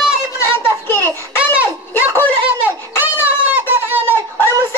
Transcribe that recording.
غائب عن تفكيره. أمل، يقول أمل، أين هو هذا الأمل؟